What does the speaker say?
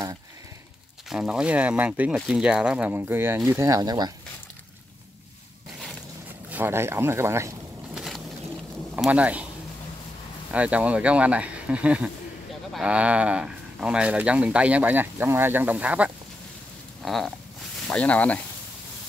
Nói mang tiếng là chuyên gia đó mà mình cứ như thế nào nha các bạn. Rồi đây ổng này các bạn ơi. Ông anh đây. Chào mọi người, các ông anh này. Ông này là dân miền Tây nha các bạn nha, dân Đồng Tháp á. Đó, bẫy như nào anh này?